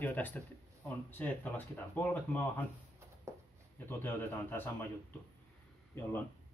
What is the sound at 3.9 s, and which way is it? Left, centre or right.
Speech, centre.